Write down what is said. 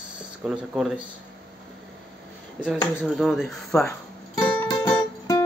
Con los acordes. Esta canción es en el tono de Fa.